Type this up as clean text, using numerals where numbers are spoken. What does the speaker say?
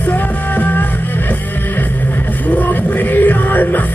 Beyond my